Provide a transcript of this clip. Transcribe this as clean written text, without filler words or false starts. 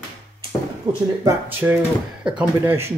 Putting it back to a combination